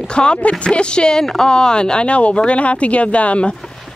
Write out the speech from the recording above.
Competition on. I know, well, we're going to have to give them